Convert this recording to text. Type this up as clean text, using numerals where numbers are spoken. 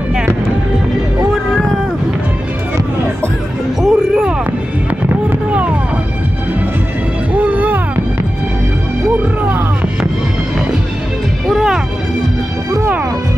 Ура! Ура! Ура! Ура! Ура! Ура! Ура!